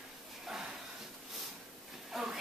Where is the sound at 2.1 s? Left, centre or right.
Centre.